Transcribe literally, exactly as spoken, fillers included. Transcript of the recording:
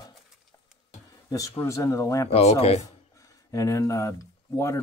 This screws into the lamp Oh, okay. itself, and then uh, water.